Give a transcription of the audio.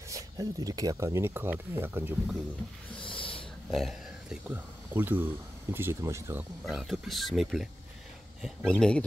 헤드도 이렇게 약간 unique하게 약간 좀 돼 있고요. 골드 빈티지 head machine 들어가고, two piece maple neck, 예, one neck이.